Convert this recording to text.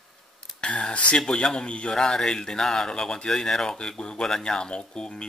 Se vogliamo migliorare il denaro, la quantità di denaro che guadagniamo,